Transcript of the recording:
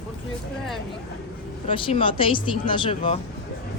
Bo czuję kremik. Prosimy o tasting na żywo.